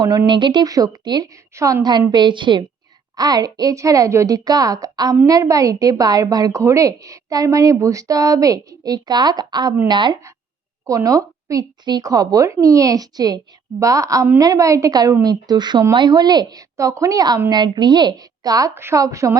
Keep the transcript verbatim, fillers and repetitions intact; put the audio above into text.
কোনো নেগেটিভ শক্তির সন্ধান পেয়েছে। আর এছাড়া যদি কাক আপনার বাড়িতে বারবার ঘোরে, তার মানে বুঝতে হবে এই কাক আপনার কোনো পিতৃ খবর নিয়ে এসছে, বা আপনার বাড়িতে কারোর মৃত্যুর সময় হলে তখনই আপনার গৃহে কাক সব সময়।